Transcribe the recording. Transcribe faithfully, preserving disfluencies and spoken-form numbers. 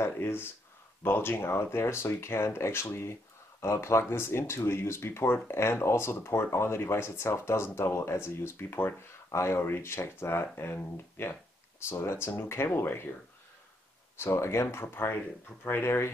That is bulging out there, so you can't actually uh, plug this into a U S B port, and also the port on the device itself doesn't double as a U S B port. I already checked that, and yeah, so that's a new cable right here. So again, proprietary.